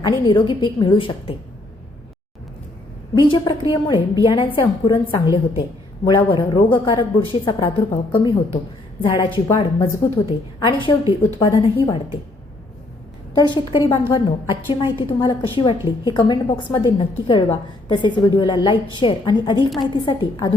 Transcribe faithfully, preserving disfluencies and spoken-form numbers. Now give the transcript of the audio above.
आणि निरोगी पीक मिळू शकते. बीज प्रक्रियेमुळे बियाण्यांचे अंकुरण चांगले होते, मुळावर रोगकारक बुरशीचा प्रादुर्भाव कमी होतो, झाडाची वाढ मजबूत होते आणि शेवटी उत्पादनही वाढते. तर शेतकरी बांधवांनो, आजची माहिती तुम्हाला कशी वाटली हे कमेंट बॉक्समध्ये नक्की कळवा. तसेच व्हिडिओला लाईक, शेअर आणि अधिक माहितीसाठी आधुनिक.